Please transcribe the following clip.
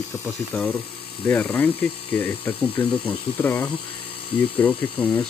Capacitador de arranque que está cumpliendo con su trabajo, y yo creo que con eso.